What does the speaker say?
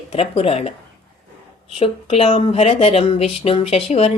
ಪುರಾಣ. ಶುಕ್ಲಾಂಬರಧರಂ ವಿಷ್ಣುಂ ಶಶಿವರ್ಣ.